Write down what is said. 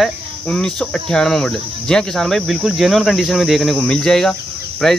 1998 model. जी हाँ किसान भाई, बिल्कुल जेन्युइन कंडीशन में देखने को मिल जाएगा। प्राइस।